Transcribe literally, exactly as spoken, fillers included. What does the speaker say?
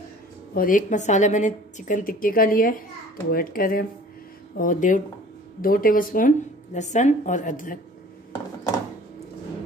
और एक मसाला मैंने चिकन टिक्के का लिया है तो वो ऐड कर रहे हैं। और दो दो टेबल स्पून लहसुन और अदरक।